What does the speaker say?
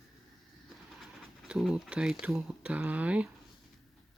Tutaj, tutaj.